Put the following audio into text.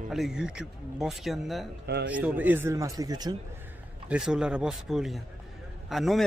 Hali yuk bosganda, чтобы ezilmasligi uchun resorlari bosib qo'yilgan. Nomer.